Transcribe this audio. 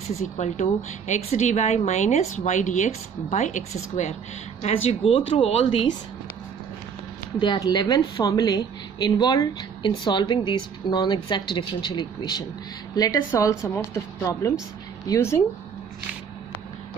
Is equal to x dy minus y dx by x square. As you go through all these, there are 11 formulae involved in solving these non-exact differential equation. Let us solve some of the problems using.